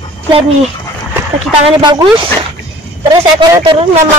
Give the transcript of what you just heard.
Lihat nih, kaki tangannya bagus. Terus ekornya turun memang.